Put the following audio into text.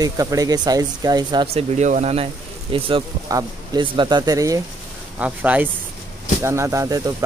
कपड़े के साइज़ का हिसाब से वीडियो बनाना है, ये सब आप प्लीज़ बताते रहिए। आप प्राइस जानना चाहते हैं तो।